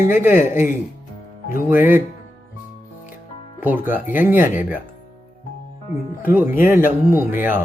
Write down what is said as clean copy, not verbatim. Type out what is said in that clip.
ရိုက်တဲ့အဲ့လူဝဲ bot ကအရမ်းညံ့တယ်ဗျ။သူတို့အမြဲလက်ဦးမှုမရ။